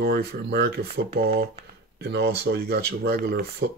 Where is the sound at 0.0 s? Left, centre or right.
Right.